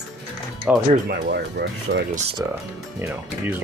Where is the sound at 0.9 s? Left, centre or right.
Right.